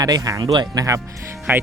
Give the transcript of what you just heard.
ได้หางด้วยนะครับใคร